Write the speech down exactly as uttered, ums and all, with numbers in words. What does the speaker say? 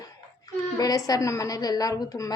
ಬೇಳೆ ಸಾರು ನಮ್ಮ ಮನೇಲಿ ಎಲ್ಲರಿಗೂ ತುಂಬ.